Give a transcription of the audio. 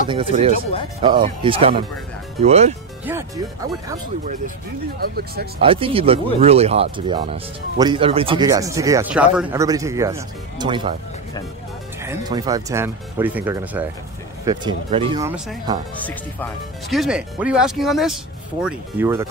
I think that's what he is. Uh-oh, he's coming. You would? Yeah, dude. I would absolutely wear this. Dude, I would look sexy. I think you'd look really hot, to be honest. What do you, everybody take a guess. Take a guess. Trafford, everybody take a guess. 25. 10. 10? 25, 10. What do you think they're gonna say? 15. Ready? You know what I'm gonna say? Huh. 65. Excuse me, what are you asking on this? 40. You were the